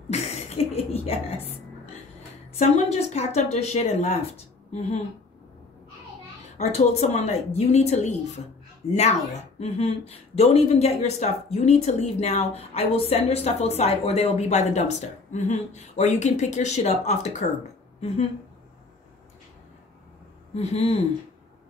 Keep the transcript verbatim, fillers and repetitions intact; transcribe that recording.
Yes. Someone just packed up their shit and left. Mm-hmm. Or told someone that you need to leave now. Mm-hmm. Don't even get your stuff. You need to leave now. I will send your stuff outside or they will be by the dumpster. Mm-hmm. Or you can pick your shit up off the curb. Mm-hmm. Mm-hmm.